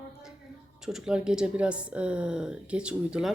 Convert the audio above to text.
Çocuklar gece biraz geç uyudular.